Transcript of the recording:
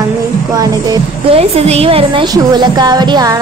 നിൽക്കുവാണ് ഗേൾസ്. ഇത് ഈ വരുന്ന ശൂലക്കാവടിയാണ്.